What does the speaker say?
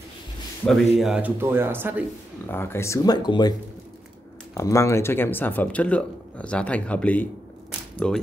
Bởi vì chúng tôi xác định là cái sứ mệnh của mình mang đến cho anh em sản phẩm chất lượng, giá thành hợp lý đối với.